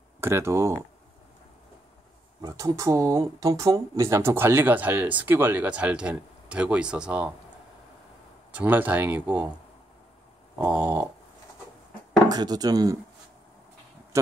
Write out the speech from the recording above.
그래도 통풍? 근데 아무튼 습기 관리가 잘 되고 있어서 정말 다행이고, 그래도 좀.